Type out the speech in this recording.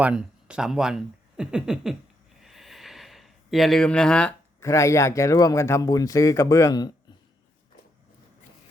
วัน 3 วัน อย่าลืมนะฮะ ใครอยากจะร่วมกันทำบุญซื้อกระเบื้อง